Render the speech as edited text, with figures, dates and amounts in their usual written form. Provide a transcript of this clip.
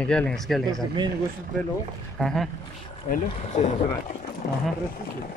Келиңиз, келиңиз. Мени көрсөтпөйлү го. Эле.